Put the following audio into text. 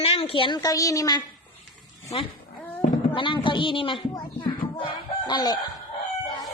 นั่งเขียนเก้าอี้นี่มา มา มานั่งเก้าอี้นี่มา นั่นแหละ